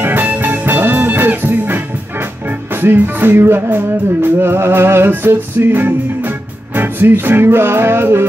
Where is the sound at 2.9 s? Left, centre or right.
Right.